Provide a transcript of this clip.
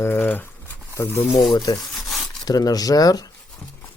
Так би мовити, тренажер.